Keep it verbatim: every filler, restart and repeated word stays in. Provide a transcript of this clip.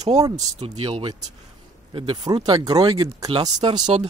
Thorns to deal with. The fruit are growing in clusters on.